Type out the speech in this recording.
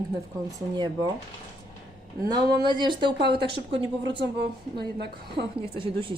W końcu niebo. No, mam nadzieję, że te upały tak szybko nie powrócą, bo no jednak nie chcę się dusić.